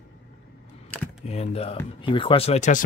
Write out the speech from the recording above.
And he requested I test